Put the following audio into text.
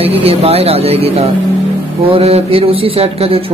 ये बाहर आ जाएगी तार। और फिर उसी सेट का जो।